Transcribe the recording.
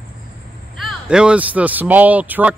No. It was the small truck.